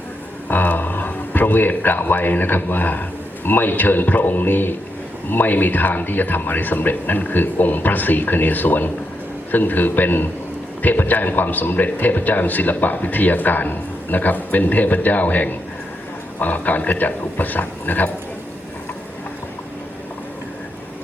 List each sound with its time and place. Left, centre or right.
0.4 s a man's voice: left